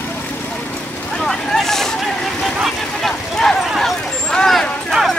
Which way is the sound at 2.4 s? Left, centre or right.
Centre.